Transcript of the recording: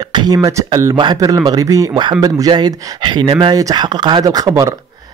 قيمة المعبر المغربي محمد مجاهد حينما يتحقق هذا الخبر.